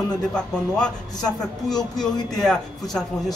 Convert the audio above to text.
Nan depatman Nò a, se sa fè pou yo priyorite a, Fritz Alphonse.